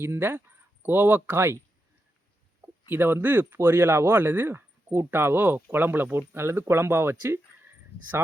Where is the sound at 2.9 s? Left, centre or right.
Right.